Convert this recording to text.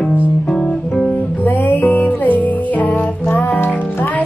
Lately I find.